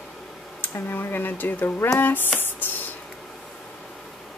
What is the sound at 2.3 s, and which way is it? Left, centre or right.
Music, left.